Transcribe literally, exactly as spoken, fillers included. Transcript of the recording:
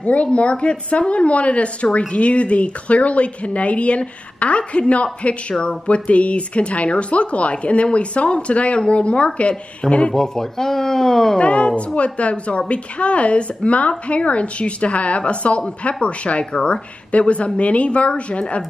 World Market, someone wanted us to review the Clearly Canadian. I could not picture what these containers look like. And then we saw them today on World Market. And we were both like, oh. That's what those are. Because my parents used to have a salt and pepper shaker that was a mini version of